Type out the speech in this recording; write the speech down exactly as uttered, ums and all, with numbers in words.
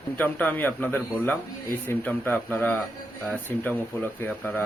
সিমটমটা আমি আপনাদের বললাম, এই সিমটমটা আপনারা সিমটম উপলক্ষে আপনারা।